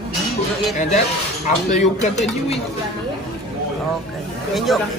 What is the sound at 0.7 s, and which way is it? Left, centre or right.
Speech, centre.